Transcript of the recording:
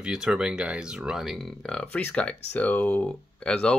Review Turbine guys running FrSky. So as always,